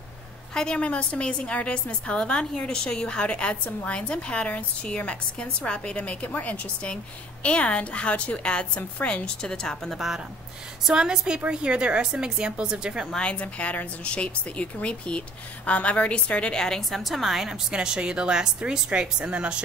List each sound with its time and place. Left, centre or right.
0.6 s a woman's voice: centre
9.9 s a woman's voice: centre
13.1 s a woman's voice: centre